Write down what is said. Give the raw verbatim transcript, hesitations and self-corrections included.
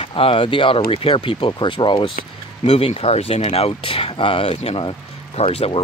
Uh, the auto repair people, of course, were always moving cars in and out, uh, you know, cars that were